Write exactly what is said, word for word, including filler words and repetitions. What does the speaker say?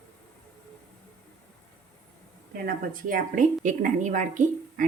તેના પછી આપણે એક નાની વાડકી.